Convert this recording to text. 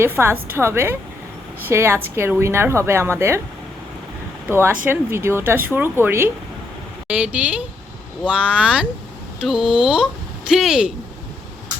First হবে সে আজকের winner হবে আমাদের। তো আসেন ভিডিওটা শুরু করি। Ready, 1 2 3।